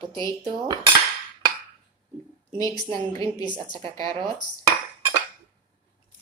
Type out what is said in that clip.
Potato, mix ng green peas at saka carrots.